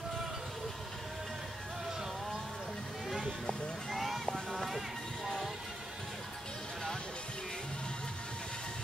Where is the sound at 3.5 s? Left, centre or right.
Left.